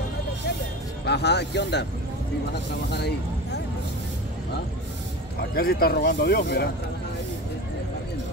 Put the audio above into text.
Ajá, ¿qué onda? ¿Sí vas a trabajar ahí? ¿Ah? Aquel sí está robando a Dios, mira.